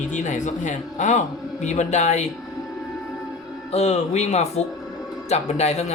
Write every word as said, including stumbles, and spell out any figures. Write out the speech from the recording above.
ที่ไหนสักแห่ง อ้าว มีบันได เออ วิ่งมาฟุก จับบันไดซะงั้น